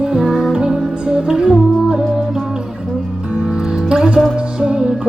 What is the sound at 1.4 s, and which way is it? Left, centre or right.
Music, centre.